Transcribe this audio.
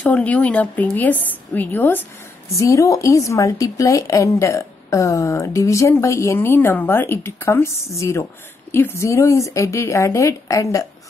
Told you in our previous videos, 0 is multiply and division by any number, it becomes 0. If 0 is added and